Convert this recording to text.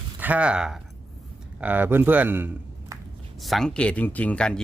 ถ้า เพื่อนๆสังเกตจริงๆการ